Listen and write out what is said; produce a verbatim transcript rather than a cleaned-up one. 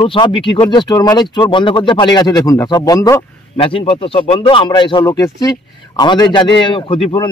সব বিক্রি করে দিয়ে স্টোর মালিক স্টোর বন্ধ করতে পালিয়ে গেছে। দেখুন না, সব বন্ধ, মেশিনপত্র সব বন্ধ। আমরা এইসব লোক এসেছি, আমাদের যাদের ক্ষতিপূরণ।